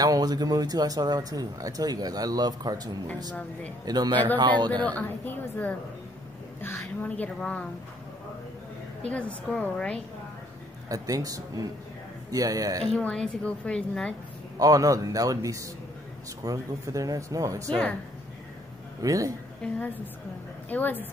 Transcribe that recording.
That one was a good movie too. I saw that one too. I tell you guys, I love cartoon movies. I loved it. It don't matter how old I am. I think it was a. I don't want to get it wrong. I think it was a squirrel, right? I think so. Yeah. And he wanted to go for his nuts. Oh no, then that would be squirrels go for their nuts? No, it's yeah. Really? It was a squirrel. It was a